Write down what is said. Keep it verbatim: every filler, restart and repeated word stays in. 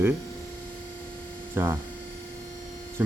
자.